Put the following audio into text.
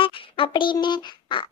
அப்படின்னு.